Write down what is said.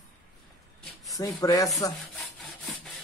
Sem pressa.